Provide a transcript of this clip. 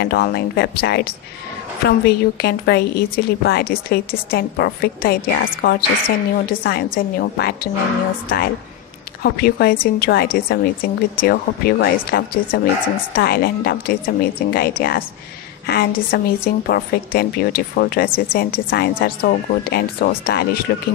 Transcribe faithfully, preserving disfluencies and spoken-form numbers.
And online websites from where you can very easily buy these latest and perfect ideas, gorgeous and new designs and new pattern and new style. Hope you guys enjoy this amazing video. Hope you guys love this amazing style and love these amazing ideas. And this amazing, perfect and beautiful dresses and designs are so good and so stylish looking.